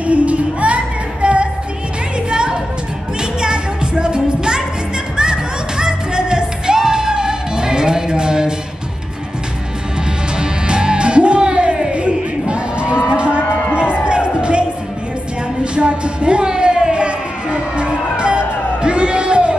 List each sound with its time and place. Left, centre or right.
0.0 s music: right; by 8.5 s centre
10.4 s music: right
15.6 s a sound: right